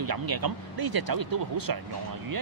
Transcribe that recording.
要飲嘅，咁呢隻酒亦都會好常用啊。原因。